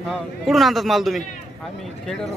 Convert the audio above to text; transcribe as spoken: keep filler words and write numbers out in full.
कुठून आणतात माल तुम्ही? आम्ही खेडर.